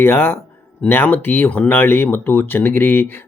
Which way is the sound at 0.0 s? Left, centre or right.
Left.